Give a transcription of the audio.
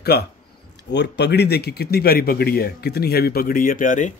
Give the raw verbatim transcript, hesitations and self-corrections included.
का। और पगड़ी देखिए कितनी प्यारी पगड़ी है, कितनी हैवी पगड़ी है प्यारे।